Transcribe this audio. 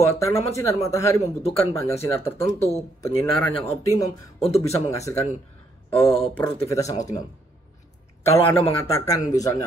Tanaman sinar matahari membutuhkan panjang sinar tertentu, penyinaran yang optimum untuk bisa menghasilkan produktivitas yang optimum. Kalau Anda mengatakan misalnya,